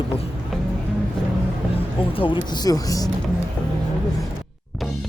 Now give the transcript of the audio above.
다 우리 부스요.